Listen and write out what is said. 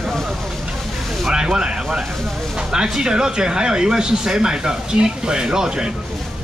好来，我来啊，我来。来，鸡腿肉卷，还有一位是谁买的？鸡腿肉卷。